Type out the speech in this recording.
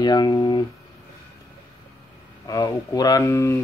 Yang ukuran